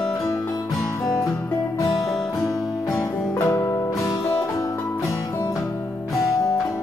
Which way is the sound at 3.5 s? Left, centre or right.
Left.